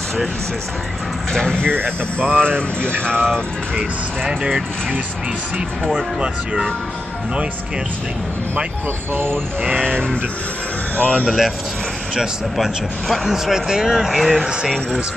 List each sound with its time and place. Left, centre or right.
1.3 s speech: centre
1.7 s speech: right
2.2 s speech: centre
4.4 s speech: centre
6.2 s speech: centre
9.1 s speech: right
11.0 s speech: centre
11.2 s speech: centre